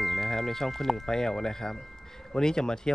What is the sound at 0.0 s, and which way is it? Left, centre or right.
Speech, centre.